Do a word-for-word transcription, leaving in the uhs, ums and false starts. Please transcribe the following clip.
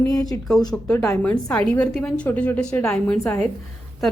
हे चिटकवू शकतो डायमंड. साडीवरती पण छोटे छोटेसे डायमंड्स आहेत. तर.